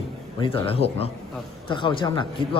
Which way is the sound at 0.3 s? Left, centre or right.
Left.